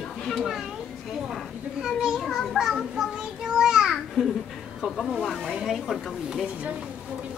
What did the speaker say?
ใช่ค่ะ ทำไมเขาฟังตรงนี้ด้วยอ่ะ เขาก็มาวางไว้ให้คนเกาหลีเล่นนะ